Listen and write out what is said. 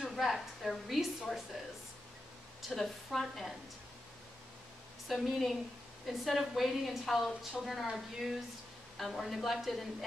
Direct their resources to the front end. So meaning, instead of waiting until children are abused or neglected.